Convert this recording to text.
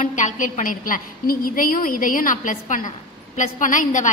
Calculate பண்ணியிருக்கலாம். இனி இதையும் இதையும் நான் ப்ளஸ் பண்ணால் இந்த.